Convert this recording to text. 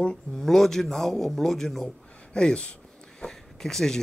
Mlodinow ou Mlodinow. É isso. O que vocês dizem?